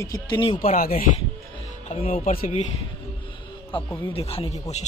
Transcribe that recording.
कितनी ऊपर आ गए हैं। अभी मैं ऊपर से भी आपको व्यू दिखाने की कोशिश।